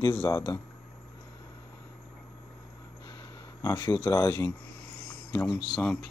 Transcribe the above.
Utilizada. A filtragem é um sump.